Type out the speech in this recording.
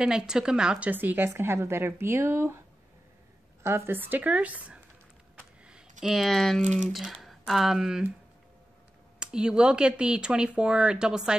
And I took them out just so you guys can have a better view of the stickers. And you will get the 24 double-sided.